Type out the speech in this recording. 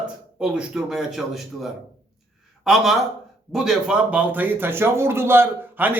Oluşturmaya çalıştılar. Ama bu defa baltayı taşa vurdular. Hani